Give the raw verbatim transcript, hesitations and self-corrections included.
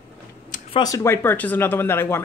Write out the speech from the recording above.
Frosted White Birch is another one that I warm.